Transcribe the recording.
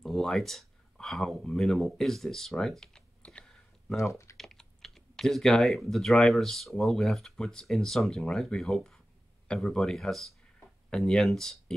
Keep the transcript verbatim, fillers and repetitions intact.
Light, how minimal is this, right? Now, this guy, the drivers, well, we have to put in something, right? We hope everybody has an Yent.